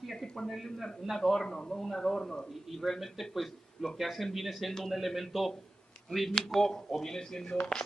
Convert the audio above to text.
Que hay que ponerle un adorno, ¿no? Un adorno. Y realmente, pues, lo que hacen viene siendo un elemento rítmico o viene siendo.